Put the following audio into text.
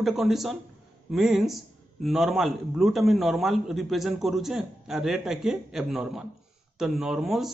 ଗୋଟେ condition means normal, ବ୍ଲୁଟା ମୁଇଁ normal represent କରୁଛେ ଆର୍ ରେଡ୍ଟାକେ ଏବନର୍ମାଲ। ତ ନର୍ମାଲ।